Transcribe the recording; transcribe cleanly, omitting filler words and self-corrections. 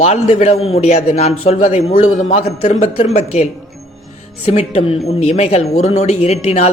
வாழ்ந்து விடவும் முடியாது. நான் சொல்வதை முழுவதுமாக திரும்ப திரும்ப கேள். சிமிட்டும் உன் இமைகள் ஒரு நொடி இருட்டினால்.